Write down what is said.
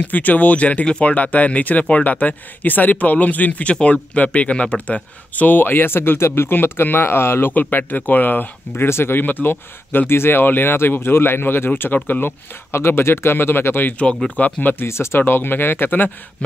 In future वो genetically fault आता है, नेचर फॉल्ट आता है, ये सारी प्रॉब्लम्स भी in future fault पे करना पड़ता है। सो ये ऐसा गलती आप बिल्कुल मत करना, लोकल पेट ब्रीडर से कभी मत लो गलती से, और लेना तो एक जरूर लाइन वगैरह जरूर चेकआउट कर लो। अगर बजट कम है तो मैं कहता हूँ इस डॉग ब्रीड को आप मत लीजिए। सस्ता डॉग मैं कहता ना।